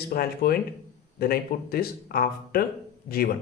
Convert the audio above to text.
Branch point, then I put this after G1.